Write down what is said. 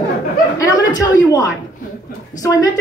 And I'm going to tell you why. So I met